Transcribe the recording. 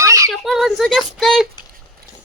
बारक्या पोरांचं जास्त आहे.